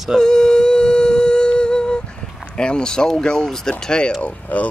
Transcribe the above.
And so goes the tale of